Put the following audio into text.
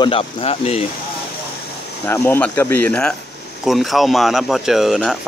อันดับนะฮะนี่ นะมูฮัมหมัดกระบี่นะฮะคุณเข้ามานะพอเจอนะฮะ